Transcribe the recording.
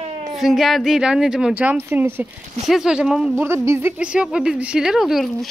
Sünger değil anneciğim, o cam silmesi. Bir şey söyleyeceğim ama burada bizlik bir şey yok ve biz bir şeyler alıyoruz bu.